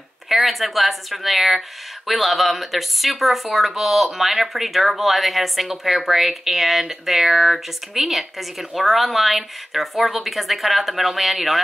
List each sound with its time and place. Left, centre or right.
0.3 s speech: centre